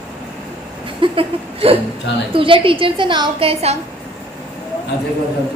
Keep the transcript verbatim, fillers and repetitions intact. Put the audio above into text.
छान छान आहे. तुझ्या टीचरचं नाव काय सांग.